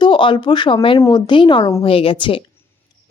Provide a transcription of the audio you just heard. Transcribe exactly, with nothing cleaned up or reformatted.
অল্প সময়ের মধ্যেই নরম হয়ে গেছে।